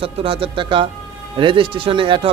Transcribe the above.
75,000 টাকা। রেজিস্ট্রেশনে অ্যাড।